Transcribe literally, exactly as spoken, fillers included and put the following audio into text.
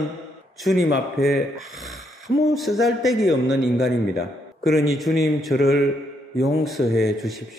주님 앞에 아무 쓰잘데기 없는 인간입니다. 그러니 주님 저를 용서해 주십시오.